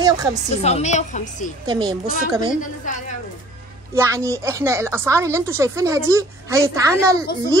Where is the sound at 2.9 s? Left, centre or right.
Left.